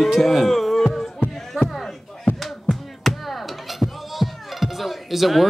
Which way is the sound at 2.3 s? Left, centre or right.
Left.